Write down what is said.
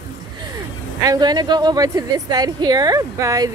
I'm going to go over to this side here by